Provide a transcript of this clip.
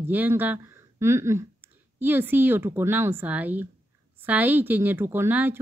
Jenga. Hiyo si hiyo tuko nao saa hii. Saa hii chenye tuko nacho.